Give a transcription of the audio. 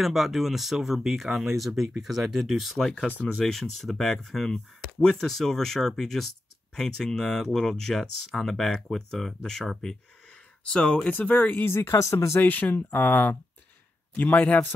About doing the silver beak on Laserbeak because I did do slight customizations to the back of him with the silver Sharpie, just painting the little jets on the back with the Sharpie. So it's a very easy customization. You might have some